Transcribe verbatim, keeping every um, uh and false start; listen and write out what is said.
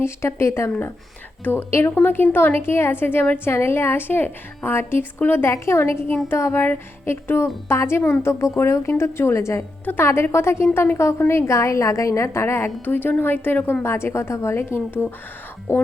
জিনিসটা পেতাম না। তো এরকমও কিন্তু অনেকেই আছে যে আমার চ্যানেলে আসে আর টিপসগুলো দেখে, অনেকে কিন্তু আবার একটু বাজে মন্তব্য করেও কিন্তু চলে যায়। তো তাদের কথা কিন্তু আমি কখনোই গায়ে লাগাই না। তারা এক দুইজন হয়তো এরকম বাজে কথা বলে, কিন্তু।